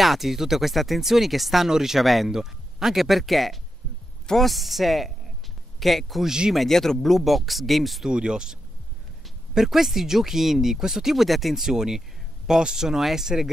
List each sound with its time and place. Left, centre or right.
0.0 s speech: centre
6.2 s speech: centre
6.5 s speech: centre
8.1 s speech: centre